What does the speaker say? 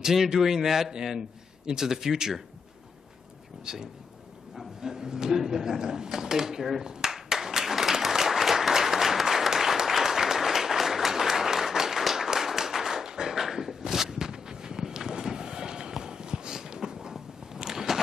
Continue doing that and into the future. If you want to say anything. Thanks, Kerry.